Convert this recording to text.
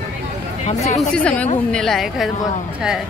उसी समय घूमने लायक है, बहुत अच्छा है।